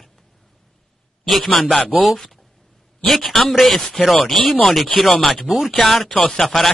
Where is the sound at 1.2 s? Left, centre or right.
Centre.